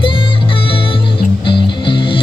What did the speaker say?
(no speech)